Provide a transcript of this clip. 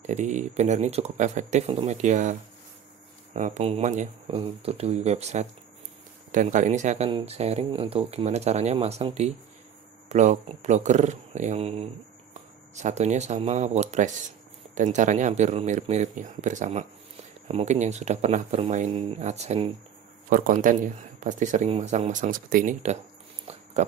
Jadi banner ini cukup efektif untuk media pengumuman ya, untuk di website. Dan kali ini saya akan sharing untuk gimana caranya masang di blogger yang satunya sama WordPress. Dan caranya hampir mirip-mirip ya, hampir sama. Nah, mungkin yang sudah pernah bermain AdSense for Content ya, pasti sering masang-masang seperti ini, udah agak